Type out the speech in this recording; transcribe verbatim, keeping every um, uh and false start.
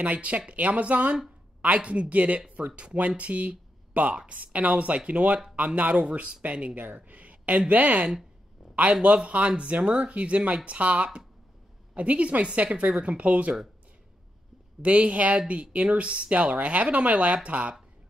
And I checked Amazon. I can get it for twenty bucks. And I was like, you know what? I'm not overspending there. And then I love Hans Zimmer. He's in my top, I think he's my second favorite composer. They had the Interstellar. I have it on my laptop.